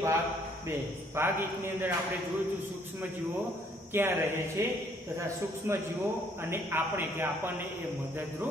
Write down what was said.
ભાગ 2. ભાગ 1ની અંદર આપણે જોયું હતું સૂક્ષ્મજીવો ક્યાં રહે છે તથા સૂક્ષ્મજીવો અને આપણે કે આપણને એ મદદરૂપ.